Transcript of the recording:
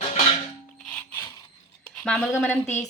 మామూలుగా మనం తీసి.